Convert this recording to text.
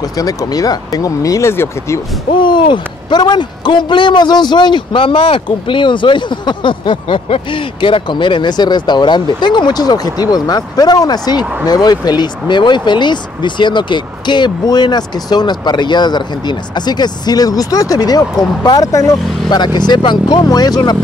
Cuestión de comida, tengo miles de objetivos. Pero bueno, cumplimos un sueño. Mamá, cumplí un sueño que era comer en ese restaurante. Tengo muchos objetivos más, pero aún así me voy feliz. Me voy feliz diciendo que qué buenas que son las parrilladas argentinas. Así que si les gustó este video, compártanlo para que sepan cómo es una